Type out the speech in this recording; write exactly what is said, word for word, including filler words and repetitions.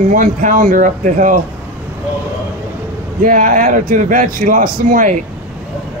One pounder up the hill. Yeah, I had her to the vet. She lost some weight.